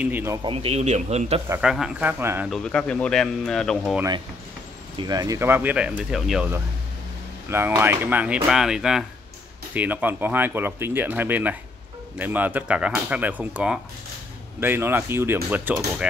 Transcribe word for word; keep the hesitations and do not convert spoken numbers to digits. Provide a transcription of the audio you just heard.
Thì nó có một cái ưu điểm hơn tất cả các hãng khác là đối với các cái model đồng hồ này thì là như các bác biết đấy, em giới thiệu nhiều rồi, là ngoài cái màng HEPA này ra thì nó còn có hai quả lọc tĩnh điện hai bên này đấy mà tất cả các hãng khác đều không có. Đây nó là cái ưu điểm vượt trội của cái.